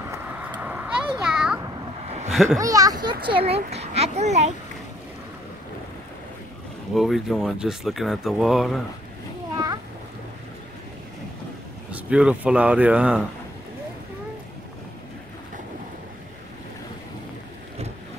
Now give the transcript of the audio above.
Hey y'all. We out here chilling at the lake. What we doing? Just looking at the water? Yeah. It's beautiful out here, huh? Mm-hmm.